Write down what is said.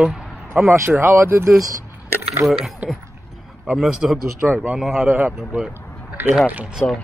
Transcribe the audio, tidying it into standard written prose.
I'm not sure how I did this, but I messed up the stripe. I don't know how that happened, but it happened. So.